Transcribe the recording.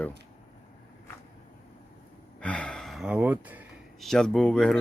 А от зараз буду вигрузити.